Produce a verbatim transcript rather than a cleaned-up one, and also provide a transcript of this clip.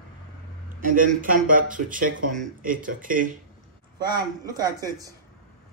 And then come back to check on it, okay? Fam, look at it.